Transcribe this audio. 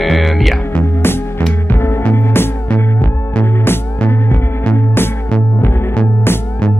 And yeah.